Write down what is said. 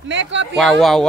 Me copió. Guau, guau, guau.